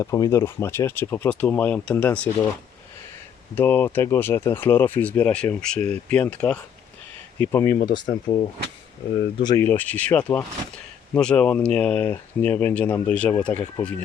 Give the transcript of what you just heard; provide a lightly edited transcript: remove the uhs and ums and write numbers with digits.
Pomidorów macie, czy po prostu mają tendencję do tego, że ten chlorofil zbiera się przy piętkach i pomimo dostępu dużej ilości światła, no że on nie będzie nam dojrzewał tak, jak powinien.